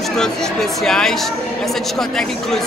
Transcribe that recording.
Todos especiais. Essa discoteca, inclusive.